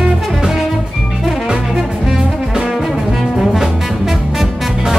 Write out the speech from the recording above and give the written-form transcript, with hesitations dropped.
(no speech)